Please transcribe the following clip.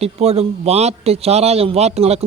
ഇപ്പോഴും ചാരായം വാറ്റ് നടക്കുന്നു.